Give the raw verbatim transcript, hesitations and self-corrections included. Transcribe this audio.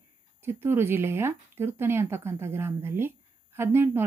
ಚಿತ್ತೂರು ಜಿಲ್ಲೆಯ ತಿರುತ್ತಣಿ ಅಂತಕ್ಕಂಥ ಗ್ರಾಮದಲ್ಲಿ ಹದಿನೆಂಟುನೂರ.